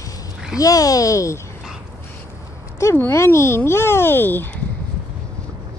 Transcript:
Yay! Good running, yay!